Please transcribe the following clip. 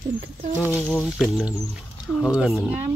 เป็นคือเก่า โอ้ มันเป็นนั่น เขาเอิ้น งาม